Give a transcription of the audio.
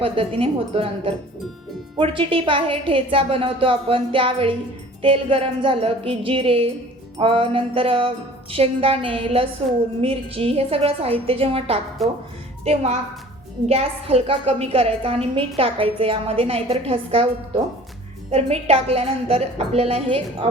पद्धतीने होतो नंतर. पुढची टीप आहे, ठेचा बनवतो आपण त्यावेळी तेल गरम झालं की जिरे, नंतर शेंगदाणे, लसूण, मिरची हे सगळं साहित्य जेव्हा टाकतो तेव्हा गॅस हलका कमी करायचा आणि मीठ टाकायचं यामध्ये, नाहीतर ठसका उठतो. तर मीठ टाकल्यानंतर आपल्याला हे